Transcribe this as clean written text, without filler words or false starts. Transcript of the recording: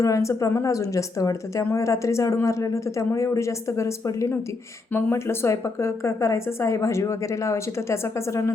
झुरळांचं प्रमाण अजून जास्त वाढतं. त्यामुळे रात्री झाडू मारलेलं होतं, त्यामुळे एवढी जास्त गरज पडली नव्हती. मग म्हटलं स्वयंपाक करायचंच आहे, भाजी वगैरे लावायची, तर त्याचा कचरा.